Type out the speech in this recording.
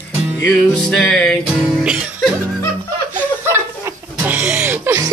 You stink.